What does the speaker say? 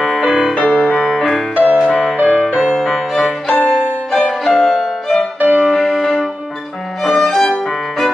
(no speech)